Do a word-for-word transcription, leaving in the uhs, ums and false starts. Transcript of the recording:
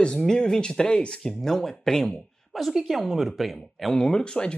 dois mil e vinte e três que não é primo. Mas o que é um número primo? É um número que só é